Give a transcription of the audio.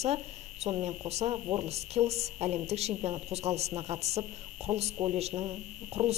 Сонымен қоса WorldSkills әлемдік чемпионат қозғалысына қатысып, құрылыс колледжінің құрылыс.